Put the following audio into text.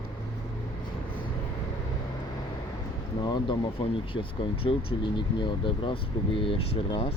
No, domofonik się skończył, czyli nikt nie odebrał. Spróbuję jeszcze raz.